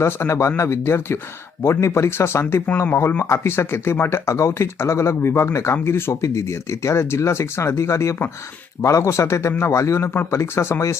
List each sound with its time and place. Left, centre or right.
0.0 s speech: left